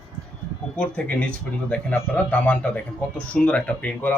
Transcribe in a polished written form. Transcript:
উপর থেকে নিচ পর্যন্ত দেখেন আপনারা, দামানটা দেখেন কত সুন্দর একটা প্রিন্ট করা।